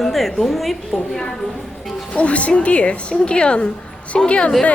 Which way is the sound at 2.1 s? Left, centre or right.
Left.